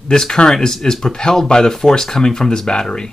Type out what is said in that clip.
This current is propelled by the force coming from this battery.